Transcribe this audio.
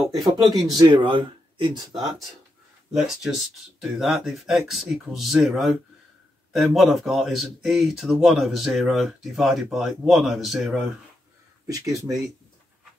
If I plug in 0 into that, let's just do that. If x equals 0, then what I've got is an e to the 1 over 0 divided by 1 over 0, which gives me